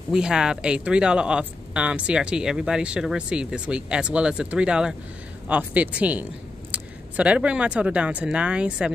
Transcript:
We have a $3 off CRT everybody should have received this week, as well as a $3 off 15. So that'll bring my total down to $9.77.